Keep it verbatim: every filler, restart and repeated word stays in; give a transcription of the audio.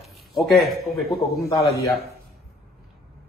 Ok, công việc cuối cùng của chúng ta là gì ạ?